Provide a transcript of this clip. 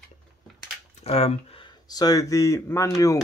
So the manual